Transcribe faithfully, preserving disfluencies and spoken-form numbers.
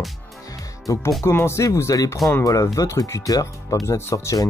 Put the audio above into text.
Donc pour commencer, vous allez prendre voilà, votre cutter, pas besoin de sortir une